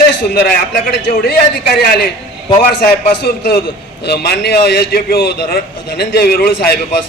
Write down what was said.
सुंदर आहे. आपल्याकडे जेवढेही अधिकारी आले, पवार साहेबपासून तर माननीय SDPO Dhananjay Verul साहेबापासून.